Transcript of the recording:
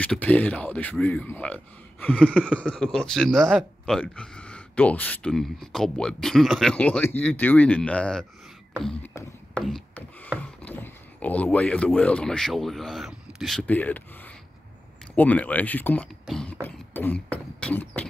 Just appeared out of this room. Like, what's in there? Like, dust and cobwebs. What are you doing in there? Boom, boom, boom, boom, boom. All the weight of the world on her shoulders disappeared. 1 minute later, she's come back. Boom, boom, boom, boom, boom.